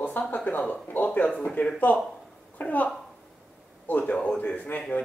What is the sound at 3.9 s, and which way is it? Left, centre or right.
Speech, left.